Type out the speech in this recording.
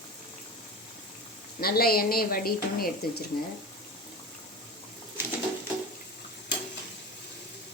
நல்லா எண்ணெயை வடிட்டோன்னு எடுத்து வச்சுருங்க.